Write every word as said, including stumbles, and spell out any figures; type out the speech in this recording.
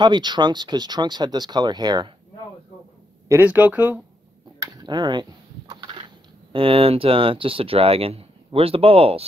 Probably Trunks, because Trunks had this color hair. No, it's Goku. It is Goku? All right. And uh, just a dragon. Where's the balls?